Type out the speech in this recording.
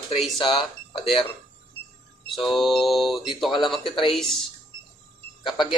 Trace sa pader. So, dito ka lang magte-trace. Kapag